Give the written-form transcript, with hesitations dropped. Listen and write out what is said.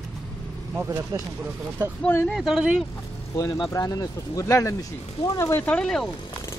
ما په راتله شم کولو کړو ته خپونه نه تړلې؟ پونه ما پرانه نه ګودلاړ نه شي. پونه به تړلې و.